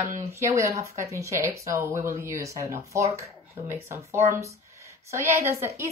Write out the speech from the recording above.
Here we don't have cutting shape, so we will use, I don't know, fork to make some forms. So yeah, that's the